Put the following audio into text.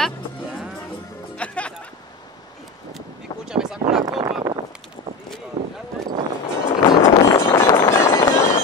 Escúchame, saco la copa.